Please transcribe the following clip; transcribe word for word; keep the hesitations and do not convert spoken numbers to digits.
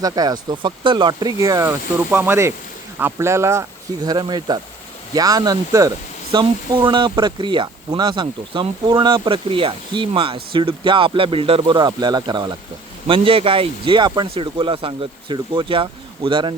काय असतो, फक्त लॉटरी घे स्वरूपामध्ये आपल्याला ही घरं मिळतात. यानंतर संपूर्ण प्रक्रिया, पुन्हा सांगतो, संपूर्ण प्रक्रिया ही मा सिड त्या आपल्या बिल्डरबरोबर आपल्याला करावं लागतं. म्हणजे काय, जे आपण सिडकोला सांगत, सिडकोच्या उदाहरण.